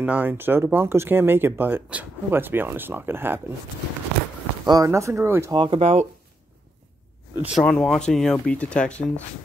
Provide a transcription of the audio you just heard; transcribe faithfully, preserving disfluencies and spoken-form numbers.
Nine, so the Broncos can't make it, but let's be honest, it's not gonna happen. Uh, nothing to really talk about. Deshaun Watson, you know, beat the Texans.